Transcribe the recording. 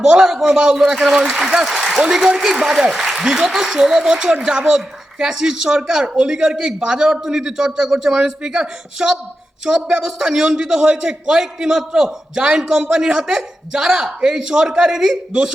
বলারও কোনো বাহুল্য রাখে না মাননীয় স্পিকার। অলিগার্কিক বাজার বিগত 16 বছর যাবৎ ফ্যাসিস্ট সরকার অলিগার্কিক বাজার অর্থনীতি চর্চা করছে মাননীয় স্পিকার। সব ব্যবস্থা নিয়ন্ত্রিত হয়েছে কয়েকটি মাত্র জায়ান্ট কোম্পানির হাতে, যারা এই সরকারেরই দোষ।